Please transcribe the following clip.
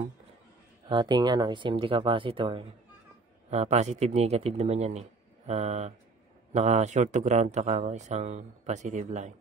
Ating SMD capacitor, positive negative naman yan eh. Naka short to ground saka isang positive line.